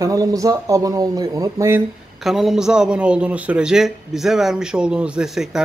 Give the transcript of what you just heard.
Kanalımıza abone olmayı unutmayın. Kanalımıza abone olduğunuz sürece bize vermiş olduğunuz destekler.